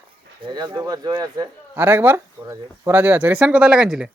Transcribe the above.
Result দুবার জয় আছে। আর একবার পরাজয়। পরাজয় আছে। রিসেন্ট কোথায় লাগাইছিলে?